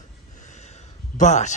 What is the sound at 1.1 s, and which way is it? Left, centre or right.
Speech, left.